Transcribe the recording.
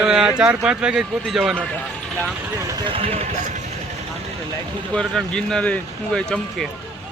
હવે આ 4-5 વાગે જ પહોંચી જવાના હતા. ઉપર ગિરનારે શું કઈ ચમકે.